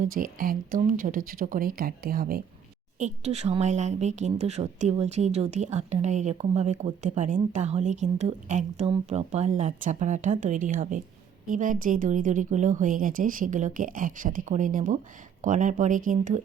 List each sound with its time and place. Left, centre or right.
0.0 s a woman's voice: right